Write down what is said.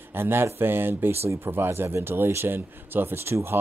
And that fan basically provides that ventilation. So if it's too hot,